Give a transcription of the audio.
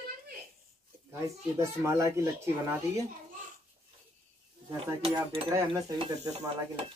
Guys ये 10 माला की लच्छी बना दी है। जैसा कि आप देख रहे हैं हमने सभी 10-10 माला की लच्छी।